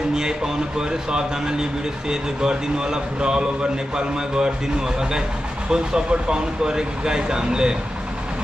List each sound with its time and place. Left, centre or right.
0.1 s speech: centre
5.7 s speech: centre